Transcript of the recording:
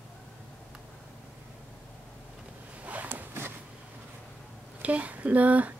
Okay, the